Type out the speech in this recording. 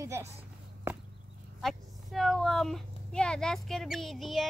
Do this. So, yeah, that's gonna be the end.